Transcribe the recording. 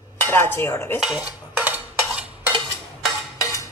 திராட்சையோடவே சேர்த்துக்கோங்க.